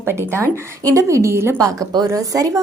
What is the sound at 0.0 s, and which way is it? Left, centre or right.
A woman's voice, right.